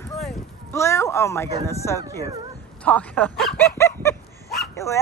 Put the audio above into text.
Blue. Blue? Oh my goodness, so cute. Tonka. He's like,